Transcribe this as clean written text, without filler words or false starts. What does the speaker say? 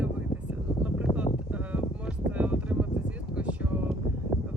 З'явитися. Наприклад, ви можете отримати звістку, що